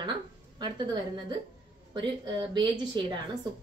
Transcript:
കാണാം. അടുത്തത് വരുന്നത് ഒരു ബേജ് ഷെയ്ഡാണ്.